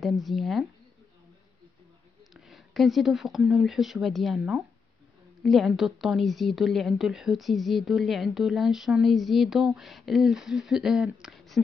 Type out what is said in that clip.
مزيان. كنزيدو فوق منهم الحشوه ديالنا، اللي عنده الطون يزيدو، اللي عنده الحوت يزيدو، اللي عنده لانشون يزيدو، الفلفل.